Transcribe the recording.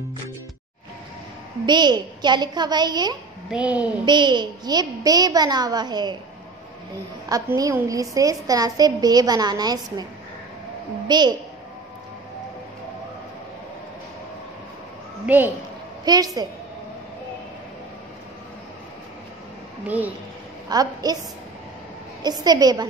बे। क्या लिखा हुआ है ये? बे। बे। ये बे बना हुआ है। अपनी उंगली से इस तरह से बे बनाना है इसमें। बे। बे। फिर से बे। अब इससे बे बना।